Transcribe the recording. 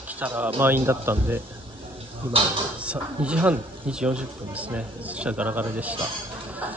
来たら満員だったんで、今2時半、2時40分ですね。そしたらガラガラでした。